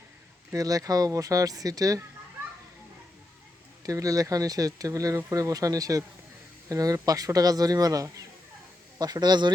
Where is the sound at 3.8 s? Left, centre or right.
Right.